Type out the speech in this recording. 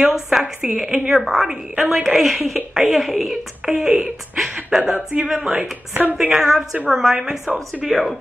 Feel sexy in your body. And like, I hate that that's even like something I have to remind myself to do.